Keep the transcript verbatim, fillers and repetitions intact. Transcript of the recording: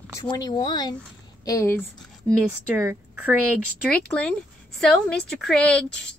twenty-one is Mister Craig Strickland. So, Mister Craig